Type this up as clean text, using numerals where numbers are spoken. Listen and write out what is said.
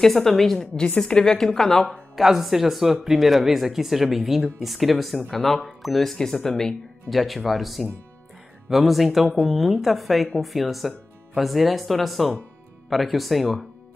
Esqueça também de se inscrever aqui no canal, caso seja a sua primeira vez aqui, seja bem-vindo, inscreva-se no canal e não esqueça também de ativar o sininho. Vamos então, com muita fé e confiança, fazer esta oração para que o Senhor